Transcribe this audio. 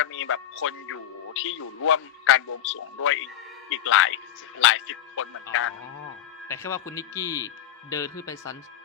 มีแบบคนอยู่ที่อยู่ร่วมการบวงสรวงด้วยอีกหลายหลายสิบคนเหมือนกัน อ๋อแต่แค่ว่าคุณนิกกี้เดินขึ้นไปชั้น